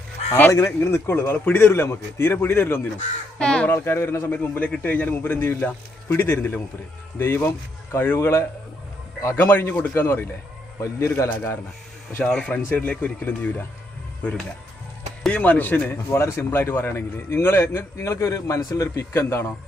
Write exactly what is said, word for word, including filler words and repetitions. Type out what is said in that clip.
ആളിങ്ങനെ ഇങ്ങനെ നിൽക്കുള്ളൂ, ആൾ പിടി തരില്ല നമുക്ക്, തീരെ പിടി തരില്ല ഒന്നിനും. നമ്മൾ കുറേ ആൾക്കാർ വരുന്ന സമയത്ത് മുമ്പിലേക്ക് ഇട്ട് കഴിഞ്ഞാൽ മുമ്പിൽ എന്ത് ചെയ്യില്ല, പിടി തരുന്നില്ല മൂപ്പര്. ദൈവം കഴിവുകളെ അകമഴിഞ്ഞ് കൊടുക്കുക എന്ന് പറയില്ലേ, വലിയൊരു കലാകാരനാണ്. പക്ഷെ ആൾ ഫ്രണ്ട് സൈഡിലേക്ക് ഒരിക്കലും എന്ത് ചെയ്യൂല, വരില്ല. ഈ മനുഷ്യന് വളരെ സിമ്പിളായിട്ട് പറയുകയാണെങ്കിൽ നിങ്ങൾ നിങ്ങൾക്ക് ഒരു മനസ്സിലുള്ളൊരു പിക്ക് എന്താണോ.